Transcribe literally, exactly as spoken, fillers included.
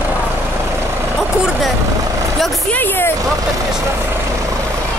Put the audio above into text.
O kurde, jak wieje!